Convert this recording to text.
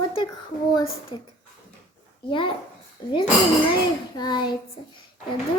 Котик хвостик. Він зі мною грається. Я дуже